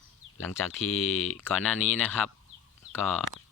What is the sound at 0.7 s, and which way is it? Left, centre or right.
Speech, left.